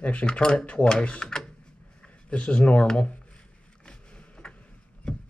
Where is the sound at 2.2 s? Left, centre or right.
Left.